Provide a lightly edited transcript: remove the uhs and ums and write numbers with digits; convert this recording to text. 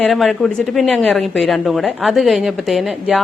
നേരം വഴക്ക് പിടിച്ചിട്ട് പിന്നെ അങ്ങ് ഇറങ്ങിപ്പോയി രണ്ടും കൂടെ. അത് കഴിഞ്ഞപ്പോഴത്തേന്.